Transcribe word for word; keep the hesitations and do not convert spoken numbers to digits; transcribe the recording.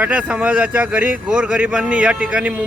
मराठा समाजाच्या गरीब गोरगरिबांनी या ठिकाणी.